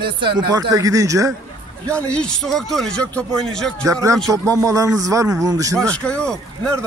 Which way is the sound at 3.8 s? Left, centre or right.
Centre.